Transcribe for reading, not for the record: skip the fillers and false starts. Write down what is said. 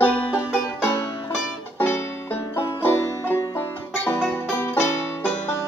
(no speech)